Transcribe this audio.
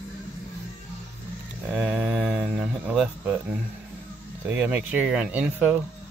And I'm hitting the left button. So you gotta make sure you're on info.